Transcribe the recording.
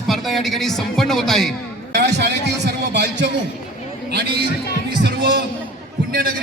स्पर्धा या ठिकाणी संपन्न होत आहे. या शाळेतील सर्व बालचमू आणि तुम्ही सर्व पुण्यनगरी.